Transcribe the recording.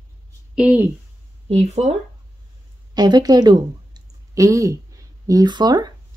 A. A for avocado. A. A for